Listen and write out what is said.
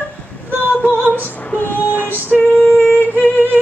The bombs bursting.